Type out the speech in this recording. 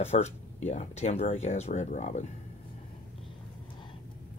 Tim Drake as Red Robin.